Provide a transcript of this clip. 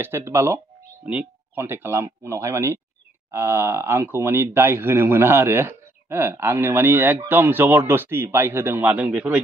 इन्टारेस्टेडबाल' माने कन्टेक्ट खालाम। उनावहाय माने आंखौ माने दाय होनो मोना आरो आंनो माने एकदम जबरदस्ति बायहोदों मादों बेफोरबायदि।